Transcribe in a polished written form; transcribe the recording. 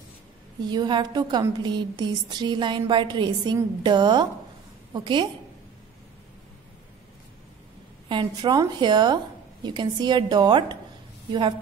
You have to complete these three lines by tracing D, okay? And from here you can see a dot. You have